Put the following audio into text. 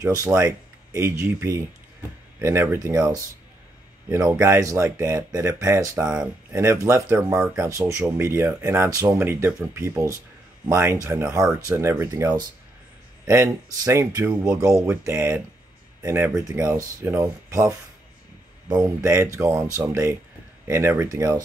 Just like AGP and everything else. You know, guys like that that have passed on and have left their mark on social media and on so many different people's minds and hearts and everything else. And same too will go with Dad and everything else. You know, puff, boom, Dad's gone someday and everything else.